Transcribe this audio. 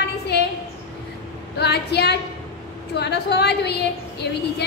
છે. તો આ ચાર ચોરસ હોવા જોઈએ એવી ડિઝાઇન.